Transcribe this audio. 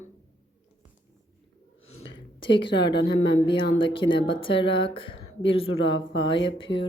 Tekrardan hemen bir yandakine batarak bir zürafa yapıyorum.